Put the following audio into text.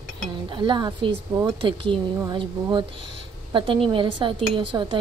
And अल्लाह हाफिज़। बहुत थकी हुई हूँ आज, बहुत, पता नहीं मेरे साथ ही ऐसा होता है।